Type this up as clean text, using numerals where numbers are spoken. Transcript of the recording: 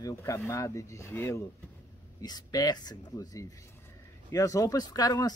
Camada de gelo, espessa inclusive. E as roupas ficaram